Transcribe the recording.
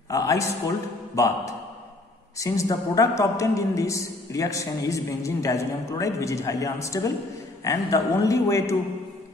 Ice cold bath. Since the product obtained in this reaction is benzene diazonium chloride, which is highly unstable, and the only way to